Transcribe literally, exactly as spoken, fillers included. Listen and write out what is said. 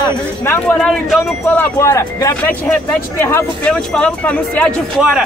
Na moral, então não colabora. Grapete repete, terrava o pênalti, falava pra anunciar de fora.